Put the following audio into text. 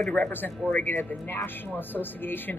To represent Oregon at the National Association